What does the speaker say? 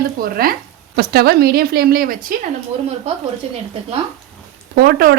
வந்து போடுறேன். இப்போ ஸ்டவ்வை மீடியம் ஃப்ளேம்லேயே வச்சு நல்லா மொறுமொறுப்பாக பொரிச்சு எடுத்துக்கலாம். போட்ட.